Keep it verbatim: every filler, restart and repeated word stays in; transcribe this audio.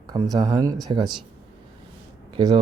감사한 세 가지. 그래서.